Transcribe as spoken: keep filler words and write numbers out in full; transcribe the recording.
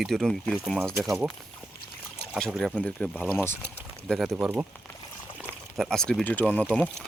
দ্বিতীয় টঙ্গি কীরকম মাছ দেখাবো, আশা করি আপনাদেরকে ভালো মাছ দেখাতে পারবো। তার আজকের ভিডিওটি অন্যতম।